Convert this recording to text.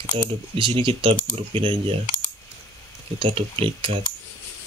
Kita di sini kita grupin aja, kita duplikat.